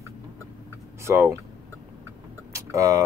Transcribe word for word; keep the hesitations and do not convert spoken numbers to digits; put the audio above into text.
So, uh,